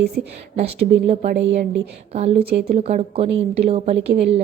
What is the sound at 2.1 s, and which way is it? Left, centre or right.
Speech, right.